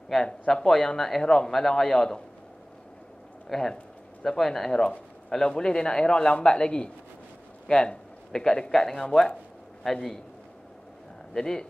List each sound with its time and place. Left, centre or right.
0.1 s a man's voice: centre
3.4 s a man's voice: centre
11.3 s a man's voice: centre